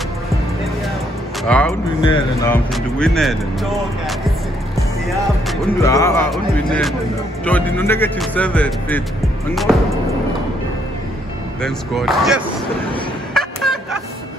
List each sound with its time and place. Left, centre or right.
1.4 s speech: centre
5.8 s music: centre
6.3 s speech: centre
11.6 s speech: centre
13.3 s a sound: centre